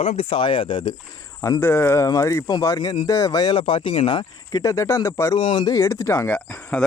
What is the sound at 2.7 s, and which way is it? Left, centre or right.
Speech, left.